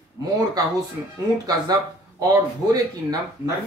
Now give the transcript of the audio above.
मोर का हुस्न, ऊंट का ज़ब्त और घोड़े की नरमी।